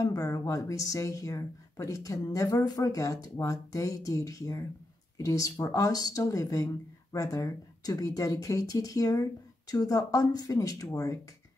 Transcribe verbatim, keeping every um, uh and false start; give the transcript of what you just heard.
Remember what we say here, but it can never forget what they did here. It is for us, the living, rather, to be dedicated here to the unfinished work.